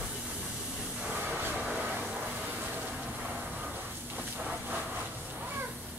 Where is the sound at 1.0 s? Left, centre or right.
Right.